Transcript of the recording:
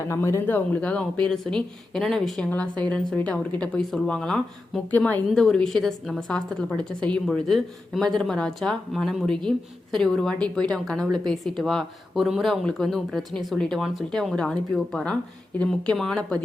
நம்ம இருந்து அவங்களுக்காக அவங்க பேரை சொல்லி என்னென்ன விஷயங்கள்லாம் செய்கிறேன்னு சொல்லிட்டு அவர்கிட்ட போய் சொல்லுவாங்களாம். முக்கியமாக இந்த ஒரு விஷயத்தை நம்ம சாஸ்திரத்தில் படித்து செய்யும் பொழுது யமதர்மராஜா மனமுருகி, சரி ஒரு வாட்டி போயிட்டு அவங்க கனவுல பேசிட்டு வா, ஒரு முறை அவங்களுக்கு வந்து உன் பிரச்சனையை சொல்லிட்டு வான்னு சொல்லிட்டு அவங்க அனுப்பி வைப்பாராம். இது முக்கியமான பதிவு.